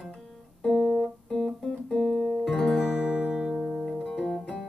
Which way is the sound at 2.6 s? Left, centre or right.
Centre.